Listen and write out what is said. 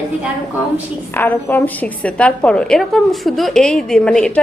আরো কম শিখছে, আরো কম শিখছে। তারপরও এরকম শুধু এই মানে এটা।